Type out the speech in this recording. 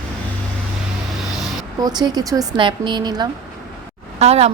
পৌঁছে কিছু স্ন্যাপ নিয়ে নিলাম। আর।